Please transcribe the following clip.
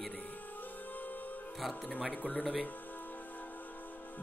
ಪ್ರಾರ್ಥನೆ ಮಾಡಿಕೊಳ್ಳೋಣವೇ.